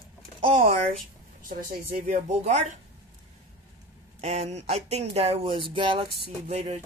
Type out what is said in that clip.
Or should I say Xavier Bogard? And I think that was Galaxy Blader.